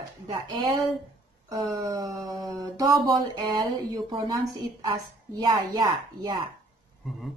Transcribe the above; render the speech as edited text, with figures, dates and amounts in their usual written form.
The L, double L, you pronounce it as ya, ya, ya.